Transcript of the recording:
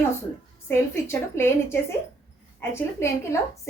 వస్తుంది. సెల్ఫ్ ఇచ్చాడు, ప్లేన్ ఇచ్చేసి యాక్చువల్లీ ప్లేన్కి ఇలా.